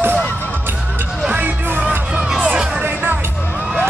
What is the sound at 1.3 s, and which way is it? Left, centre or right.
Music, right.